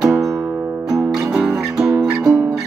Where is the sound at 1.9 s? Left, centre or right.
Right.